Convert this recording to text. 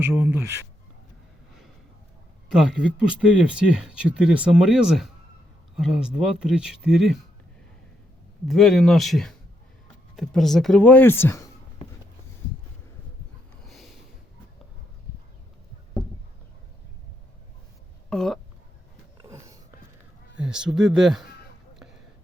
Вам далі. Так, відпустив я всі чотири саморези. Раз, два, три, чотири. Двері наші тепер закриваються. А сюди, де